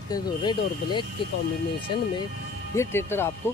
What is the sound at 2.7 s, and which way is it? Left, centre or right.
Speech, centre.